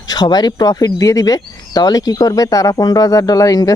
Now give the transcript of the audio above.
সবারই প্রফিট দিয়ে দিবে। তাহলে কি করবে, তারা $15,000 ইনভেস্ট।